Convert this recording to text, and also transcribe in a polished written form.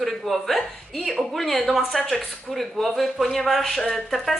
Głowy i ogólnie do maseczek skóry głowy, ponieważ TP.